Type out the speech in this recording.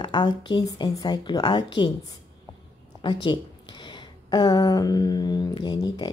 Alkanes and cycloalkanes. Okay. Yang ni tak.